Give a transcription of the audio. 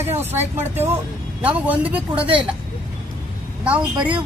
ನಾವು ಸ್ಟ್ರೈಕ್ ಮಾಡ್ತೇವೆ. ನಮಗೆ ಒಂದು ಭೀ ಕೊಡೋದೇ ಇಲ್ಲ. ನಾವು ಬರೀ.